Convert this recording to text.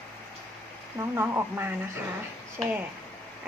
น้องๆออกมานะคะ แช่